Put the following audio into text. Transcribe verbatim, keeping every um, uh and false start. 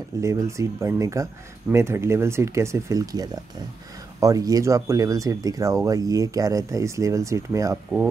Level seat भरने का method, level seat कैसे फिल किया जाता है। और ये जो आपको लेवल सीट दिख रहा होगा ये क्या रहता है, इस लेवल सीट में आपको।